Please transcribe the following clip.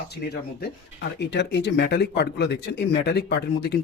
পাচ্ছি এটার মধ্যে। আর এটার এই যে মেটালিক পার্টগুলো দেখছেন, এই মেটালিক পার্টের মধ্যে কিন্তু।